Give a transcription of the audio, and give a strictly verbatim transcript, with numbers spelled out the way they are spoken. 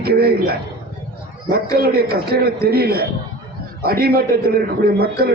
இல்லை. மக்களுடைய கஷ்டங்கள் தெரியல. அடிமட்டத்தில் இருக்கக்கூடிய மக்கள்.